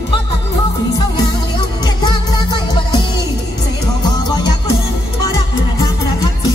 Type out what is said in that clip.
มาตันห้องเศร้าอย่างเลี้ยวเห็นทางแต่ไปบ่ได้ใจบ่บ่อยากฝืนบ่รักระทักระทัก